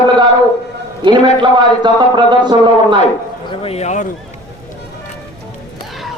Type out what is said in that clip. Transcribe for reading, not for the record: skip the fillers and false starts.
గారు ఇనిమెట్ల వారి జత ప్రదర్శనలో ఉన్నాయి. 26.